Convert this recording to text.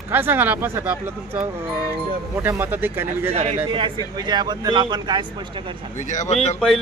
काय सांगाल आप्पासाहेब, आपला तुमचा मोठ्या मताधिक्याने विजय झालेला आहे. ऐतिहासिक विजयाबद्दल आपण काय स्पष्ट करसाल? विजयाबद्दल. पहिले.